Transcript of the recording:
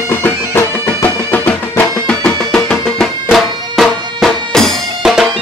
(no speech)